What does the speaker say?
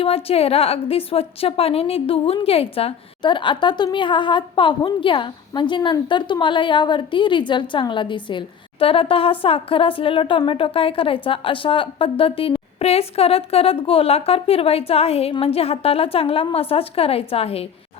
किंवा चेहरा अगदी स्वच्छ पाण्याने धुवून घ्यायचा. तर आता तुम्ही हा हात पाहून घ्या, म्हणजे नंतर तुम्हाला यावरती रिझल्ट चांगला दिसेल. तर आता हा साखर असलेला टोमॅटो काय करायचा, अशा पद्धतीने प्रेस करत करत गोलाकार फिरवायचा आहे, म्हणजे हाताला चांगला मसाज करायचा आहे.